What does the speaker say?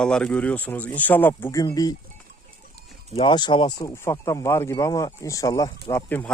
Görüyorsunuz. İnşallah bugün bir yağış havası ufaktan var gibi ama inşallah Rabbim.